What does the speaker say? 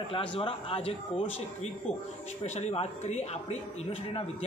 Class દ્વારા આ જે કોર્સ છે quick book, specially વાત કરીએ આપણી યુનિવર્સિટીના વિદ્યાર્થી.